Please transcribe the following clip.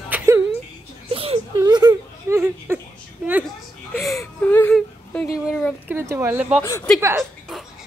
Okay, whatever. I'm just gonna do my lip balm. Take back.